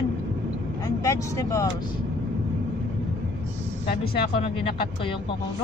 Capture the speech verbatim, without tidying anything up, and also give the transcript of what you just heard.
And vegetables. Sabi sa ako nang ginakat ko yung kungkong.